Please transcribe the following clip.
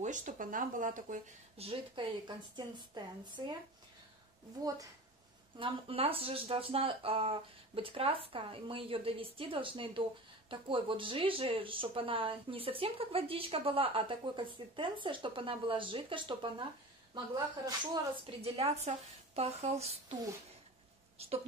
Чтобы она была такой жидкой консистенции. Вот. У нас же должна быть краска, и мы ее довести должны до такой вот жижи, чтобы она не совсем как водичка была, а такой консистенции, чтобы она была жидкая, чтобы она могла хорошо распределяться по холсту, чтобы